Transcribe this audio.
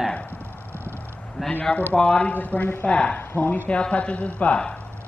There. And then your upper body, just bring it back. Ponytail touches his butt.